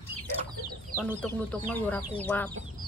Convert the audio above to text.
Kon nutuk-nutukno yo ora kuat.